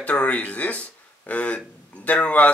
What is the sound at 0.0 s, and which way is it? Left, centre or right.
Speech, left.